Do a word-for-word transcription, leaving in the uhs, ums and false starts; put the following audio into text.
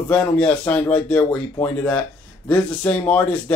Venom, yeah, signed right there where he pointed at. This is the same artist that.